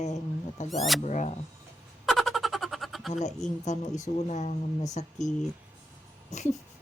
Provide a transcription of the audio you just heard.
Nga taga Abra. Nalaing kano isuna ngem nasakit.